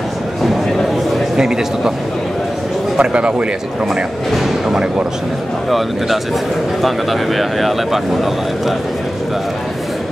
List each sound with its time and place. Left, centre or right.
1.3 s a man's voice: centre
3.0 s a man's voice: right
4.3 s speech: centre